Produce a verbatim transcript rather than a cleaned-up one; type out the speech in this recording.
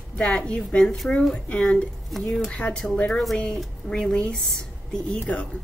that you've been through, and you had to literally release the ego.